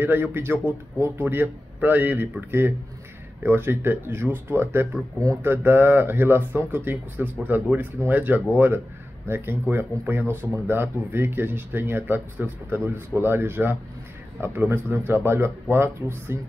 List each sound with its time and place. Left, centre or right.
0.0 s speech: right